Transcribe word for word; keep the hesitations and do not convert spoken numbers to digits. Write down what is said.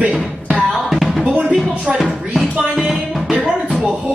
Big Al. But when people try to read my name, they run into a whole